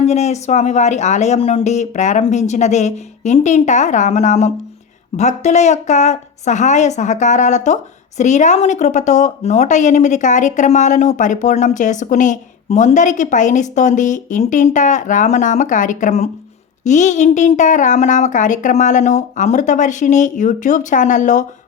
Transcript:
ఆంజనేయ స్వామి వారి ఆలయం నుండి ప్రారంభించినదే ఇంటింటా రామనామం. భక్తుల యొక్క సహాయ సహకారాలతో శ్రీరాముని కృపతో 108 కార్యక్రమాలను పరిపూర్ణం చేసుకుని ముందరికి పయనిస్తోంది ఇంటింటా రామనామ కార్యక్రమం. ఈ ఇంటింటా రామనామ కార్యక్రమాలను అమృతవర్షిణి యూట్యూబ్ ఛానల్లో.